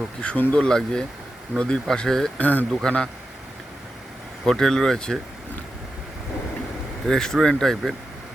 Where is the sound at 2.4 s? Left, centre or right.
Left.